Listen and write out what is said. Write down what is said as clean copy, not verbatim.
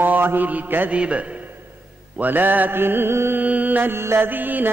الله الكذب ولكن الذين.